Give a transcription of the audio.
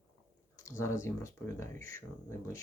Зараз їм розповідають, що найближчим.